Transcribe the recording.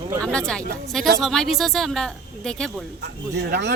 আমরা চাই না, সেটা সময় বিশেষে আমরা দেখে বলব।